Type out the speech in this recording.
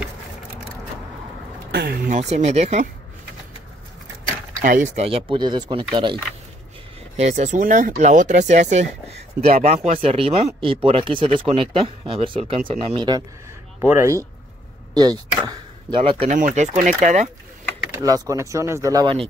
No se me deja. Ahí está, ya pude desconectar ahí. Esa es una. La otra se hace de abajo hacia arriba y por aquí se desconecta. A ver si alcanzan a mirar por ahí. Y ahí está. Ya la tenemos desconectada. Las conexiones del abanico.